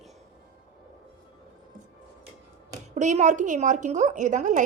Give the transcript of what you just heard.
ఇప్పుడు ఈ మార్కింగ్ ఈ విధంగా.